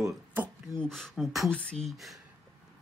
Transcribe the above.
Fuck you, pussy.